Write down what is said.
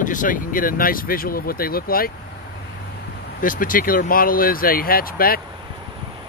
Just so you can get a nice visual of what they look like. This particular model is a hatchback.